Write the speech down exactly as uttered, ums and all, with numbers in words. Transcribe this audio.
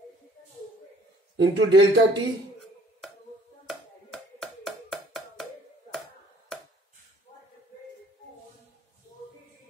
into delta T.